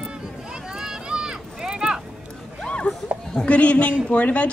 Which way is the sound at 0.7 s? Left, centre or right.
Centre.